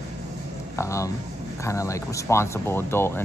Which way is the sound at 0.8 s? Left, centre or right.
Centre.